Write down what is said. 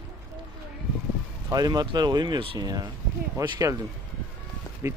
Talimatlara uymuyorsun ya. Hoş geldin.